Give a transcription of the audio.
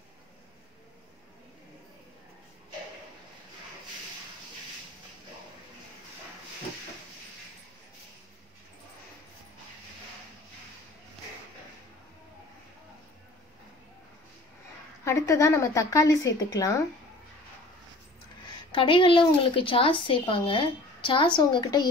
அடுத்ததாக நம்ம தக்காளி சேர்த்துக்கலாம். கடைகளில் உங்களுக்கு சாஸ் சேர்ப்பாங்க. சாஸ் உங்ககிட்ட